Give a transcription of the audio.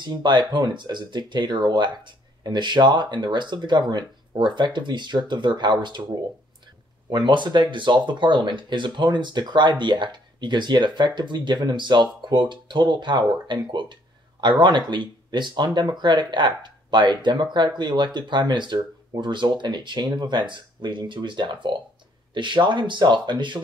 Seen by opponents as a dictatorial act, and the Shah and the rest of the government were effectively stripped of their powers to rule. When Mossadegh dissolved the parliament, his opponents decried the act because he had effectively given himself, quote, total power, end quote. Ironically, this undemocratic act by a democratically elected prime minister would result in a chain of events leading to his downfall. The Shah himself initially